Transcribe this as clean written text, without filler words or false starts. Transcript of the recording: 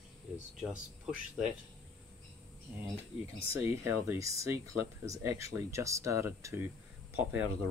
Is just push that, and you can see how the C-clip has actually just started to pop out of the